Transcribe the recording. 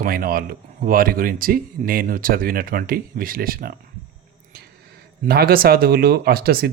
వాళ్ళు, వారి గురించి నేను చదివినటువంటి విశ్లేషణ. నాగసాధువులు.